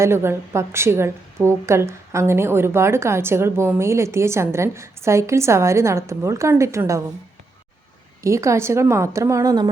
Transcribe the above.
കടലുകൾ, പക്ഷികൾ, പൂക്കൾ, അങ്ങനെ ഒരുപാട് കാഴ്ചകൾ ഭൂമിയിലെത്തിയ ചന്ദ്രൻ സൈക്കിൾ സവാരി നടത്തുമ്പോൾ കണ്ടിട്ടുണ്ടാവും. ഈ കാഴ്ചകൾ മാത്രമാണോ നമ്മൾ?